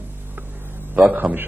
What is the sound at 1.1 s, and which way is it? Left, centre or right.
Speech, right.